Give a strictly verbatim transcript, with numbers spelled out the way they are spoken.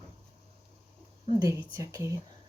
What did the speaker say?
Ну, дивіться, який він.